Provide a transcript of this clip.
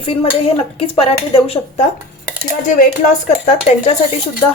टिफिनमध्ये हे नक्कीच पराठे देऊ शकता किंवा जे वेट लॉस करतात त्यांच्यासाठी सुद्धा.